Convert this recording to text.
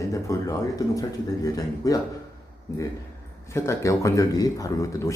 보일러 1등급 설치될 예정이고요. 이제 세탁기하고 건조기 바로 여기다.